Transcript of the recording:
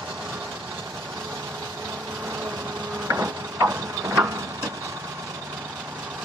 (no speech)